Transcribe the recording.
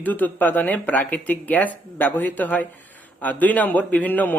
বিদ্যুৎ উৎপাদনে প্রাকৃতিক গ্যাস ব্যবহৃত হয়। আর 2 নম্বর, বিভিন্ন।